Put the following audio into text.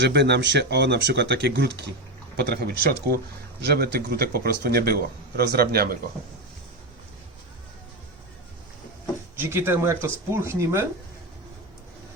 Żeby nam się, o, na przykład takie grudki potrafią być w środku, żeby tych grudek po prostu nie było. Rozdrabniamy go. Dzięki temu, jak to spulchnimy,